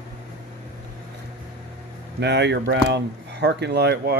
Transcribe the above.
Now your brown parking light wire.